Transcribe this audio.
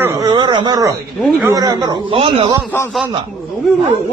やめろやめろやめろやめろ。触んな、触んな。やめろよ。